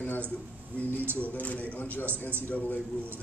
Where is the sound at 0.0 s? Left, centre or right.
Left.